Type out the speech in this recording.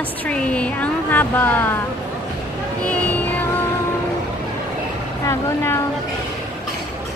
Tree, ang haba. Go now.